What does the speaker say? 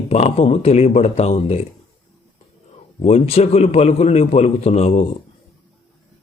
పాపము తెలియబడతా ఉంది. వంచకులు పలుకులు నీవు పలుకుతున్నావు.